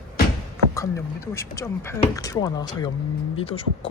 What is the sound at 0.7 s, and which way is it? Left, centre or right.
Speech, centre.